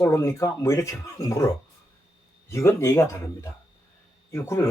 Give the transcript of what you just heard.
솔로입니까? 뭐 이렇게 물어. 이건 얘기가 다릅니다. 이거 구별.